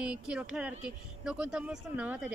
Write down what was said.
Quiero aclarar que no contamos con una materia.